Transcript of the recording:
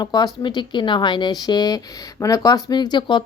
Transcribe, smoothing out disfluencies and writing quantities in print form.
Cosmetic কেনা হয় না। সে মানে কসমেটিক যে কত।